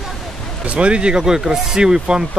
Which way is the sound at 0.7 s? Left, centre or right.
Right.